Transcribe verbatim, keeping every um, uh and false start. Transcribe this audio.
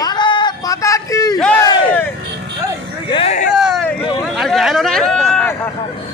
भारत माता की जय. अरे घ्यायला नाही.